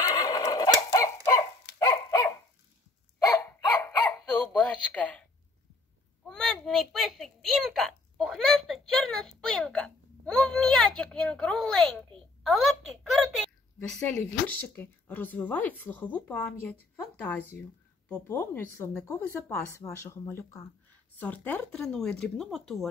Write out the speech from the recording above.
Собачка. Кумедний песик Бімка, пухнаста чорна спинка. Мов м'ячик він кругленький, а лапки коротенькі. Веселі віршики розвивають слухову пам'ять, фантазію, поповнюють словниковий запас вашого малюка. Сортер тренує дрібну моторику.